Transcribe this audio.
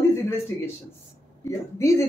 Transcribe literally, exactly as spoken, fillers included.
These investigations. Yeah, these.